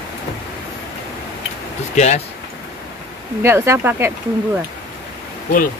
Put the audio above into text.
Terus guys, Nggak usah pakai bumbu ah. Full.